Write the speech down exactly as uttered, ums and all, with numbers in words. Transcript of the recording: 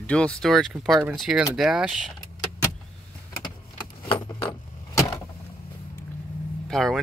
Dual storage compartments here in the dash. Power window.